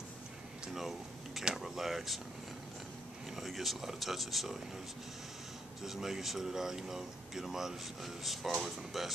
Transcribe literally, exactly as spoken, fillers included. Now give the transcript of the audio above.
You know, you can't relax, and, and, and you know, he gets a lot of touches. So, you know, just, just making sure that I, you know, get him out as, as far away from the basket.